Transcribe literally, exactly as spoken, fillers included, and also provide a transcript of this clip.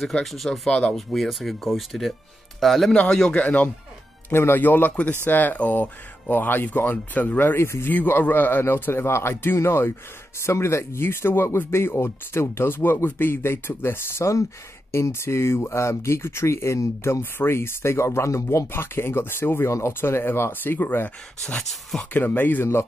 The collection so far. That was weird. It's like a ghost did it. Uh, let me know how you're getting on. Let me know your luck with the set, or or how you've got on in terms of rarity. If you've got a, an alternative art, I do know somebody that used to work with B or still does work with B. They took their son into um, Geek Retreat in Dumfries. They got a random one packet and got the Sylveon alternative art secret rare. So that's fucking amazing luck.